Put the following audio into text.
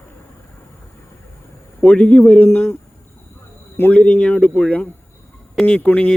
ഒഴുകി വരുന്ന മുള്ളിരിങ്ങാട് പുഴ കുണുങ്ങി.